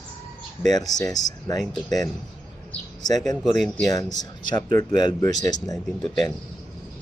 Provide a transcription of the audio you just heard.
Verses 9 to 10. 2 Corinthians chapter 12 verses 19 to 10.